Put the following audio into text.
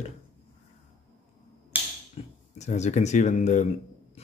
So as you can see, when the